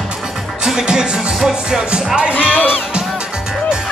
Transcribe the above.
To the kids whose footsteps I hear.